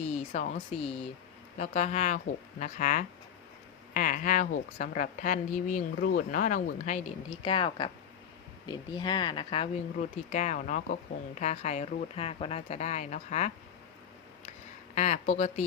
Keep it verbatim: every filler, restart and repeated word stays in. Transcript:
สอง สี่ แล้วก็ ห้า หก นะคะ อ่าห้า หกสำหรับท่านที่วิ่งรูดเนาะน้องหวึงให้เด่นที่ เก้า กับ เด่นที่ ห้า นะคะ วิ่งรูดที่ เก้า เนาะก็คงถ้าใครรูด ห้า ก็น่าจะได้นะคะ อ่าปกติ